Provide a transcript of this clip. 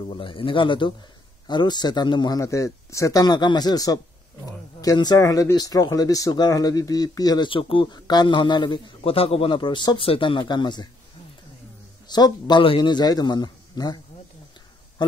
Lage. Eneka hole tu aru Satan tu mohan ate, Satan la kam ase sob. Cancer hole bi, stroke hole bi, sugar hole bi, BP hole, choku, kan nahuna hole bi, kotha kobo napare, sob Satan la kam ase. Sob bhal hoi kene jai tu manu, na?